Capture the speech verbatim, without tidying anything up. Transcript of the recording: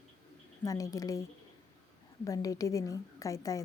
ನಾನೀಗಿಲ್ಲಿ ಬಂಡಿ ಇಟ್ಟಿದ್ದೀನಿ, ಕಾಯ್ತಾ ಇದೆ.